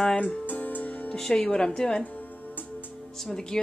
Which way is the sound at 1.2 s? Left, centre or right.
Centre.